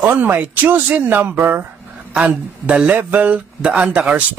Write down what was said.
On my chosen number and the level and the corresponding.